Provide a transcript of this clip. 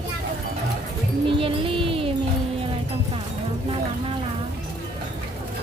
มีเยลลี่ มีอะไรต่างๆนะน่ารักน่ารัก